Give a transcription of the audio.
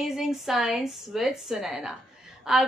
Amazing Science with Sunaina.